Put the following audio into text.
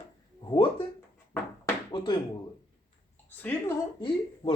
Готи отримували срібного і,